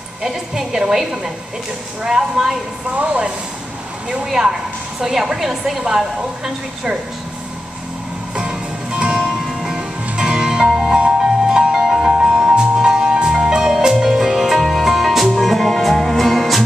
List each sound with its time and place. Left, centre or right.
0.2 s a woman's voice: centre
3.0 s speech: right
4.1 s a woman's voice: centre
8.4 s music: right; by 16.6 s centre